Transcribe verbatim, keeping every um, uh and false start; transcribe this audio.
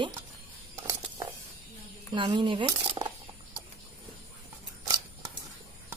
নামিয়ে নেবেন।